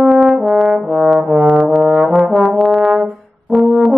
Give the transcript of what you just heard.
(no speech)